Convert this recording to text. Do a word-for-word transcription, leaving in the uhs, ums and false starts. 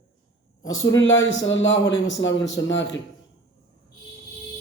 ரசூலுல்லாஹி ஸல்லல்லாஹு அலைஹி வஸல்லம் அவர்கள் சொன்னார்கள்.